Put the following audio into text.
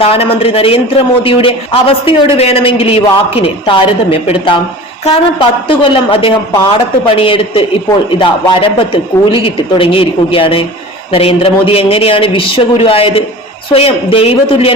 പ്രധാനമന്ത്രി നരേന്ദ്രമോദിയുടെ അവസ്ഥയോട് വേണമെങ്കിൽ ഈ വാക്കിനെ താരതമ്യപ്പെടുത്താം. കാരണം 10 കൊല്ലം അദ്ദേഹം പാടത്ത് പണിയെടുത്ത് ഇപ്പോൾ ഇതാ വരമ്പത്ത് കൂലി കിട്ടി തുടങ്ങിയിരിക്കുകയാണ്. നരേന്ദ്രമോദി എങ്ങനെയാണ് വിശ്വഗുരു ആയത്? സ്വയം ദൈവതുല്യൻ.